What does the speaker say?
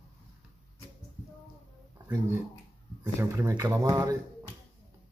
Quindi mettiamo prima i calamari.